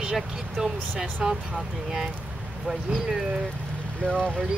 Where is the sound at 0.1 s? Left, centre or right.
Centre.